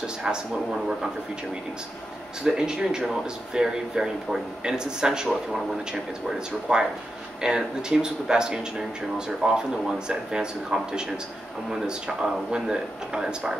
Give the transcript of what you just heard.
Those tasks and what we want to work on for future meetings. So the engineering journal is very, very important, and it's essential if you want to win the Champions Award. It's required. And the teams with the best engineering journals are often the ones that advance through the competitions and win the Inspire.